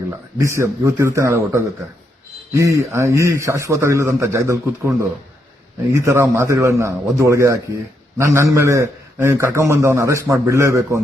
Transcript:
DCM ಇವತ್ತಿರುತ್ತೆ, ನಾಳೆ ಹೊಟ್ಟೋಗುತ್ತೆ. ಈ ಶಾಶ್ವತವಿಲ್ಲದಂತ ಜಾಗದಲ್ಲಿ ಕೂತ್ಕೊಂಡು ಈ ತರ ಮಾತುಗಳನ್ನ ಒದ್ದು ಒಳಗೆ ಹಾಕಿ, ನಾನು ನನ್ನ ಮೇಲೆ ಕರ್ಕೊಂಬಂದು ಅವನ್ನ ಅರೆಸ್ಟ್ ಮಾಡಿ ಬಿಡ್ಲೇಬೇಕು.